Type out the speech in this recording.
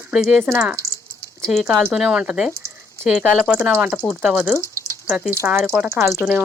ఇప్పుడు చేసిన చేయి కాలుతూనే ఉంటుంది. చేయి కాలిపోతే నా వంట పూర్తవ్వదు. ప్రతిసారి కూడా కాలుతూనే.